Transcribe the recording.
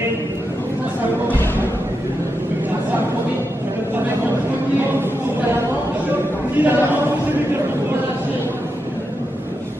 Il a la manche, c'est lui qui a le contrôle.